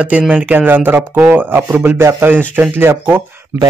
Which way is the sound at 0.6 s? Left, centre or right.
Right.